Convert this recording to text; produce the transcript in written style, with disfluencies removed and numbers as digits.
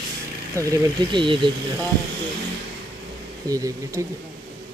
तकरीबन, ठीक है। ये देख लिया, ये देख लिया, ठीक है।